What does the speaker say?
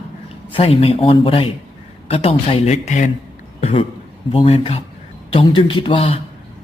ใส่ไม้อ่อนบ่ได้ ก็ต้องใส่เหล็กแทน เออบ่แม่นครับ จองจึงคิดว่า